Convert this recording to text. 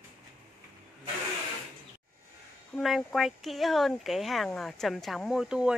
Hôm nay em quay kỹ hơn cái hàng trầm trắng môi tua.